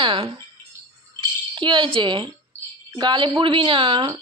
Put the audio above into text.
কি হয়েছে? গালে পুড়বি না।